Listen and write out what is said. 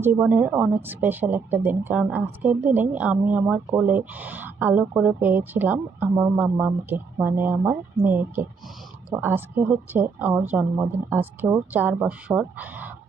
জীবনের অনেক স্পেশাল একটা দিন, কারণ আজকের দিনেই আমি আমার কোলে আলো করে পেয়েছিলাম আমার মাম্মামকে, মানে আমার মেয়েকে। তো আজকে হচ্ছে ওর জন্মদিন, আজকে ওর 4 বছর।